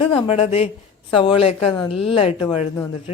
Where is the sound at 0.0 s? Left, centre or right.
Left.